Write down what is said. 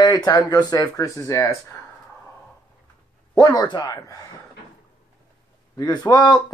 Time to go save Chris's ass. One more time. Because, well,